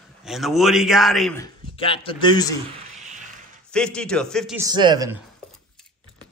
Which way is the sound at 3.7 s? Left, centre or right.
Centre.